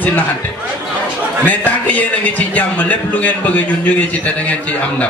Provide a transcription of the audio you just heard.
Si naxante, mais tant que yéen a ngi ci jàmm, lépp lu ngeen bëgg ñun ñu ngi ci, te da ngeen ciy am ndam.